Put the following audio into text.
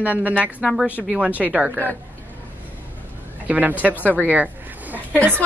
And then the next number should be one shade darker. Giving them tips over here. This